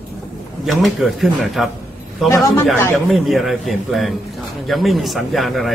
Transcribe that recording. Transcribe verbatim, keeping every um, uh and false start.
ยังไม่เกิดขึ้นนะครับ เพราะว่าทุกอย่างยังไม่มีอะไรเปลี่ยนแปลง ยังไม่มีสัญญาณอะไร